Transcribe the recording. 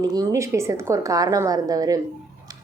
இன்றைக்கி இங்கிலீஷ் பேசுகிறதுக்கு ஒரு காரணமாக இருந்தவர்.